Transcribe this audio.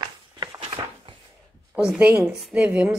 Os dentes devemos